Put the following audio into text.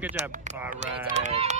Good job. All right.